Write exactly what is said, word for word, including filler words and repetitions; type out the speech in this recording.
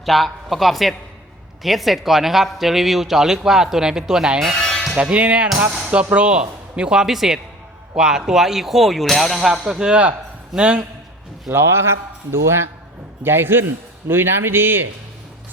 จะประกอบเสร็จ test เสร็จก่อนนะครับ จะรีวิวเจาะลึกว่าตัวไหนเป็นตัวไหน แต่ที่แน่ๆนะครับ ตัว Pro มีความพิเศษกว่าตัว Eco อยู่แล้วนะครับ ก็คือ หนึ่ง ล้อครับดูฮะ ใหญ่ขึ้น ลุยน้ำได้ดี